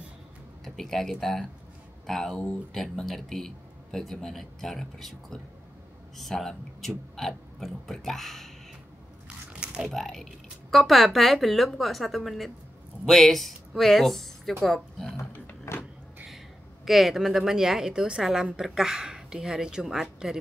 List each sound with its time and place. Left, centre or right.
0.7 s a man's voice: centre
6.1 s speech: centre
9.5 s a sound: centre
9.9 s a man's voice: centre
15.7 s power windows: left
16.8 s a woman's voice: centre